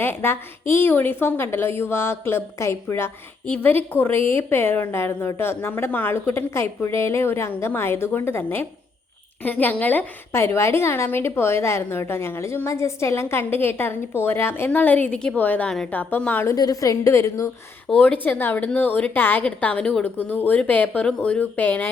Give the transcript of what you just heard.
ഇതാ ഈ യൂണിഫോം കണ്ടല്ലോ, യുവാ ക്ലബ് കൈപ്പുഴ. ഇവർ കുറേ പേരുണ്ടായിരുന്നു കേട്ടോ. നമ്മുടെ മാളുക്കുട്ടൻ കൈപ്പുഴയിലെ ഒരു അംഗമായതുകൊണ്ട് തന്നെ ഞങ്ങൾ പരിപാടി കാണാൻ വേണ്ടി പോയതായിരുന്നു കേട്ടോ. ഞങ്ങൾ ചുമ്മാ ജസ്റ്റ് എല്ലാം കണ്ട് കേട്ടറിഞ്ഞ് പോരാം എന്നുള്ള രീതിക്ക് പോയതാണ് കേട്ടോ. അപ്പം മാളുവിന്റെ ഒരു ഫ്രണ്ട് വരുന്നു, ഓടിച്ചെന്ന് അവിടുന്ന് ഒരു ടാഗ് എടുത്ത് അവന് കൊടുക്കുന്നു, ഒരു പേപ്പറും ഒരു പേനയും.